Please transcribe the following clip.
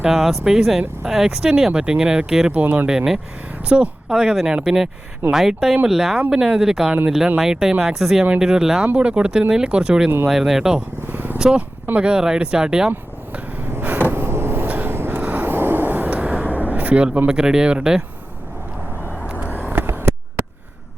Space extend ചെയ്യാൻ പറ്റും ഇങ്ങനെ കയറി പോകുന്നതുകൊണ്ട് തന്നെ. സോ അതൊക്കെ തന്നെയാണ്. പിന്നെ night time lamp ഞാൻ ഇതിൽ കാണുന്നില്ല. Night time access ചെയ്യാൻ വേണ്ടി ഒരു ലാമ്പ് കൂടെ കൊടുത്തിരുന്നെങ്കിൽ കുറച്ചുകൂടി നന്നായിരുന്നു കേട്ടോ. സോ നമുക്ക് റൈഡ് സ്റ്റാർട്ട് ചെയ്യാം. ഫ്യൂവൽ പമ്പൊക്കെ റെഡിയായി വരട്ടെ.